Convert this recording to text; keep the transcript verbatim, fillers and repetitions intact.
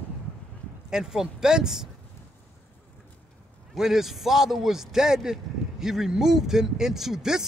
And from thence, when his father was dead, he removed him into this.